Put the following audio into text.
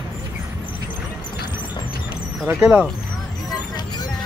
¿Para qué lado?